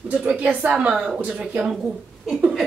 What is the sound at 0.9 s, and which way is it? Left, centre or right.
Speech, centre.